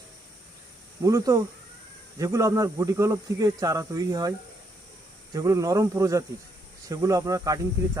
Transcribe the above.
মূলত যেগুলো আপনার গুটি কলপ থেকে চারা তৈরি হয়, যেগুলো নরম প্রজাতির, সেগুলো আপনারা কাটিং থেকে চারা।